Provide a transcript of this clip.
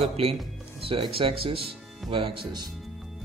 The plane, so x-axis, y-axis.